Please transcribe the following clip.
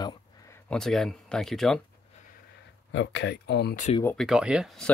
Once again, thank you, John. Okay, on to what we got here. So